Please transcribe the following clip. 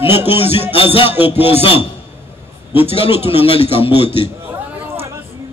Mokonzi aza opposant, botikali otuna nga likambo te.